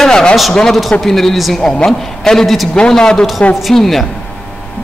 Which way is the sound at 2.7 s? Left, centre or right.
Centre.